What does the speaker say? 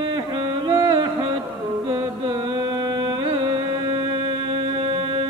على حد.